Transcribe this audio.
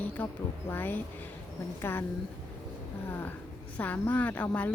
ก็ปลูกไว้เหมือนกัน สามารถเอามา